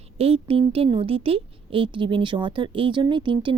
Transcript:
এই তিনটে নদীতেই এই ত্রিবেণী সঙ্গম, অর্থাৎ এই জন্যই তিনটে।